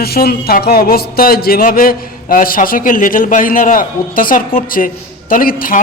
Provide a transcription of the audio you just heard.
প্রশাসন থাকা অবস্থায় যেভাবে শাসকের লেটেল বাহিনীরা অত্যাচার করছে, তাহলে কি?